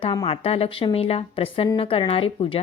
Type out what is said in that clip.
माता लक्ष्मीला प्रसन्न करणारी पूजा.